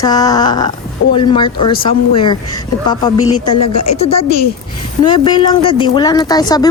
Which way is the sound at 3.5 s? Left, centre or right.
Left.